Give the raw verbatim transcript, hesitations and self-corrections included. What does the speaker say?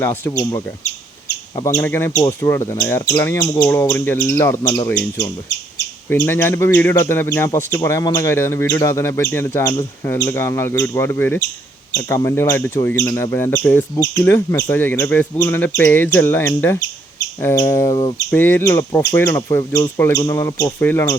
Last പോകുമ്പോഴൊക്കെ. അപ്പോൾ അങ്ങനെയൊക്കെയാണെങ്കിൽ post കൂടെ എടുത്തത്. എയർടെലാണെങ്കിൽ നമുക്ക് ഓൾ ഓവർ ഇന്ത്യ എല്ലായിടത്തും നല്ല റേഞ്ചും ഉണ്ട്. പിന്നെ ഞാനിപ്പോൾ വീഡിയോ ഇടാത്തതിനെ പറ്റി ഞാൻ ഫസ്റ്റ് പറയാൻ വന്ന കാര്യം, അതാണ് വീഡിയോ ഇടാത്തതിനെ പറ്റി എന്റെ ചാനലിൽ കാണുന്ന ആൾക്കാർ ഒരുപാട് പേര് കമൻറ്റുകളായിട്ട് ചോദിക്കുന്നുണ്ട്. അപ്പോൾ എന്റെ ഫേസ്ബുക്കിൽ മെസ്സേജ് അയക്കുന്നുണ്ട്. ഫേസ്ബുക്കിൽ എന്റെ പേജല്ല, എന്റെ പേരിലുള്ള പ്രൊഫൈലാണ്, ജോസ് പള്ളിക്കുന്നുള്ള പ്രൊഫൈലാണ്.